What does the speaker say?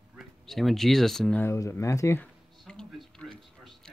Same with Jesus in, was it Matthew?